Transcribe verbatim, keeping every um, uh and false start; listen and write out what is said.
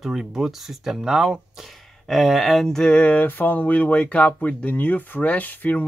To reboot system now, uh, and the uh, phone will wake up with the new fresh firmware.